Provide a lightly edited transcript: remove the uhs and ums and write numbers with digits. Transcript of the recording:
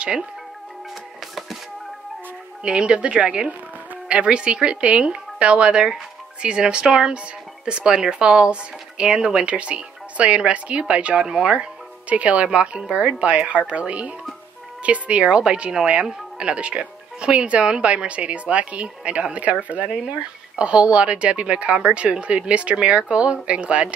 Named of the Dragon, Every Secret Thing, Bellwether, Season of Storms, The Splendor Falls, and The Winter Sea. Slay and Rescue by John Moore, To Kill a Mockingbird by Harper Lee, Kiss the Earl by Gina Lamb, another strip. Queen's Own by Mercedes Lackey, I don't have the cover for that anymore. A whole lot of Debbie Macomber to include Mr. Miracle and Glad.